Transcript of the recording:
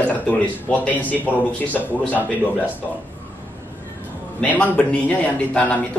Tertulis potensi produksi 10 sampai 12 ton. Memang benihnya yang ditanam itu.